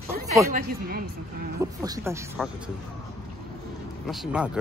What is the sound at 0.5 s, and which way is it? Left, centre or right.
Speech, right.